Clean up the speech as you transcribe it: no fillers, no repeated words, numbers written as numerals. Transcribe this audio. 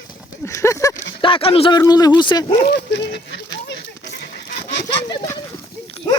Так, ану завернули гуси.